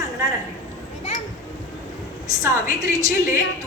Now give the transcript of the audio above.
सांगणार आहे. सावित्रीची लेक.